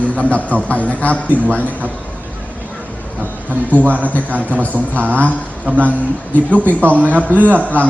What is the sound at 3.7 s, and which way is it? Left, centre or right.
Speech, right.